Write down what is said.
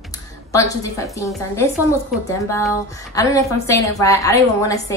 Bunch of different themes, and this one was called Dembow. I don't know if I'm saying it right. I don't even want to say